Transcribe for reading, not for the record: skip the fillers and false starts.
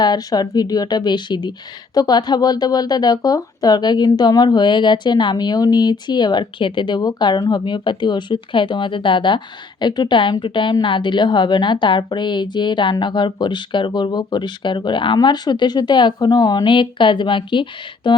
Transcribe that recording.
আর short ভিডিওটা বেশি দিই। তো কথা বলতে বলতে দেখো তরকারি কিন্তু আমার হয়ে গেছে, নামিয়েও নিয়েছি। এবার খেতে দেবো, কারণ হোমিওপ্যাথি ওষুধ খায় তোমাদের দাদা, একটু time to time না দিলে হবে না। তারপরে এই যে রান্নাঘর পরিষ্কার করব, পরিষ্কার করে আমার শুতে শুতে এখনও অনেক কাজ বাকি। তোমার।